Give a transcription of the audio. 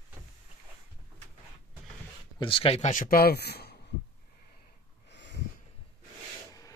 With a escape hatch above.